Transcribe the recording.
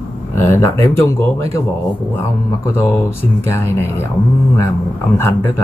Đặc điểm chung của mấy cái bộ của ông Makoto Shinkai này thì ổng làm âm thanh rất là.